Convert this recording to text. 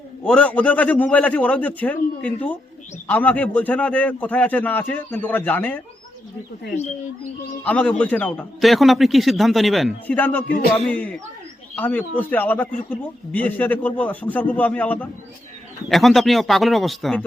ওদের কাছে মোবাইল আছে, ওরাও দেখছে, কিন্তু আমাকে বলছে না যে কোথায় আছে না আছে, কিন্তু ওরা জানে, আমাকে বলছে না ওটা। তো এখন আপনি কি সিদ্ধান্ত নেবেন? সিদ্ধান্ত কি, আমি আমি পোস্টে আলাদা কিছু করবো, বিয়ে সাথে করবো, সংসার করবো আমি আলাদা। এখন তো আপনি পাগলের অবস্থা। কিন্তু।